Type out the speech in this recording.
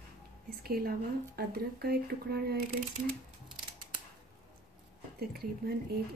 इसके अलावा अदरक का एक टुकड़ा जाएगा इसमें, तकरीबन 1।